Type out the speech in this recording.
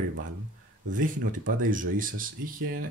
Περιβάλλον δείχνει ότι πάντα η ζωή σας είχε.